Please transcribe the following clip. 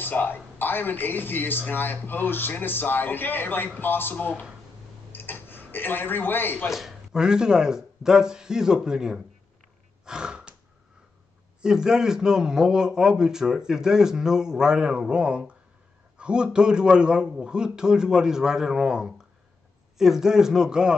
I am an atheist and I oppose genocide in every possible, in every way. But you see, guys, that's his opinion. If there is no moral arbiter, if there is no right and wrong, who told you what is right and wrong? If there is no God,